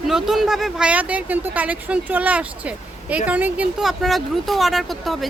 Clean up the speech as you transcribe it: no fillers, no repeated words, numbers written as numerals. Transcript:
নতুনভাবে ভাইয়াদের কিন্তু কালেকশন চলে আসছে, এই কারণে কিন্তু আপনারা দ্রুত অর্ডার করতে হবে।